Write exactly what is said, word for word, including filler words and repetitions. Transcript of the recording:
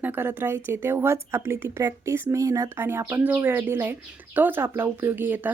करत राहायचे, तेव्हाच आपली ती प्रॅक्टिस, मेहनत आणि आपण जो वेळ दिला आहे तोच आपला उपयोगी येत.